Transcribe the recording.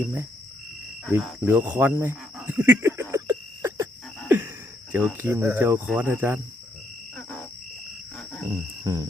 มไหม หรือเอาค้อนไหม เจ้าครีมหรือเจ้าค้อนอาจารย์ อื้อหือ